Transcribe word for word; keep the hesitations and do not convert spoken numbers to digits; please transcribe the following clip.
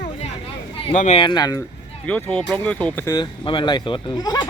บ่แมนนั่น YouTube ลง YouTube ไปซื้อบ่แมนไลฟ์สดอืม